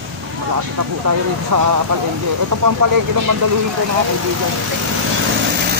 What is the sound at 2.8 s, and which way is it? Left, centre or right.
Speech, right.